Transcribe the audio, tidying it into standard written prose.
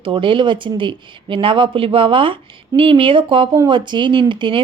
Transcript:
తోడేలు వచ్చింది. విన్నావా పులిబావా, నీ మీద కోపం వచ్చి నిన్ను తినే.